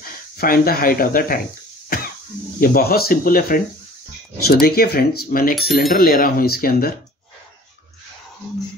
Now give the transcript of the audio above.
Find the height of the tank. ये बहुत simple है फ्रेंड। सो देखिए फ्रेंड्स, मैंने एक सिलेंडर ले रहा हूं इसके अंदर।